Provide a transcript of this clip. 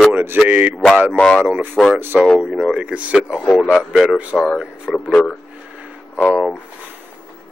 Doing a Jade wide mod on the front, so you know it could sit a whole lot better. Sorry for the blur.